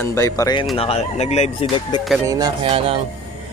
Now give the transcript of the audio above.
Standby pa rin. Nag-live si Dekdek kanina, kaya lang.